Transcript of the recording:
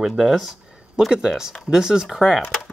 With this. Look at this. This is crap.